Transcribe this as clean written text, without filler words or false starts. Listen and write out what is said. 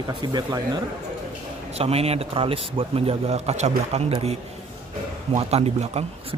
Dikasih bed liner, sama ini ada tralis buat menjaga kaca belakang dari muatan di belakang.